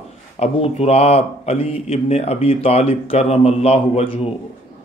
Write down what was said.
Abu Turab Ali इब्न अबी तालिब करमल्लाहु वजहू।